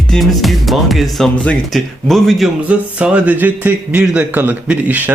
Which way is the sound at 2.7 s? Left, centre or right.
Centre.